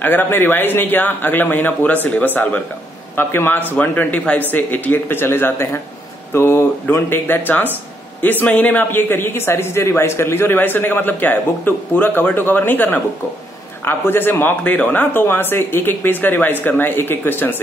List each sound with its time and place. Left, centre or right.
0.0 s a man's voice: left